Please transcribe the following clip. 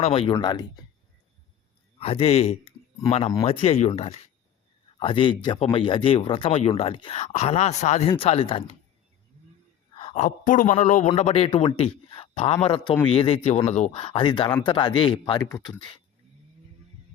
అయి ఉండాలి, అదే మన మతి అయి ఉండాలి, అదే జపమై అదే వ్రతమై ఉండాలి. అలా సాధించాలి దాన్ని. అప్పుడు మనలో ఉండబడేటువంటి పామరత్వం ఏదైతే ఉన్నదో అది దానంతటా అదే పారిపోతుంది.